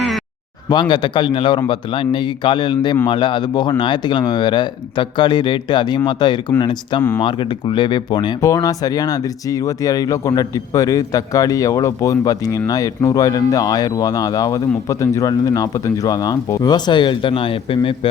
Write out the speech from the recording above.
வாங்க தக்காளி நிலவரம் பார்த்துலாம். இன்றைக்கி காலையிலேருந்தே மழை, அது போக ஞாயிற்றுக்கிழமை வேறு. தக்காளி ரேட்டு அதிகமாக தான் இருக்கும்னு நினச்சி தான் மார்க்கெட்டுக்குள்ளேவே போனேன். போனால் சரியான அதிர்ச்சி. 26 கிலோ கொண்ட டிப்பரு தக்காளி எவ்வளோ போகுதுன்னு பார்த்தீங்கன்னா 800 ரூவாயிலேருந்து 1000 ரூபா தான். அதாவது 35 ரூபாலேருந்து 45 ரூபா தான் போகும். விவசாயிகள்கிட்ட நான் எப்பயுமே.